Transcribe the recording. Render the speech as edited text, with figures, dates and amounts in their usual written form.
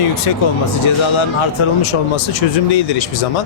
Yüksek olması, cezaların artırılmış olması çözüm değildir hiçbir zaman.